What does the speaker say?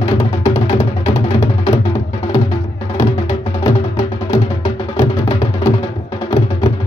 (no speech)